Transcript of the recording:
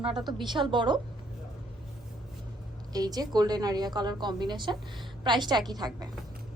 ওড়নাটা তো বিশাল বড়। এই যে golden area colour combination, প্রাইসটা একই থাকবে।